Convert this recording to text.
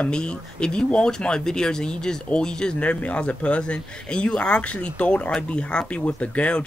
Me, if you watch my videos and you just know me as a person and you actually thought I'd be happy with the girl.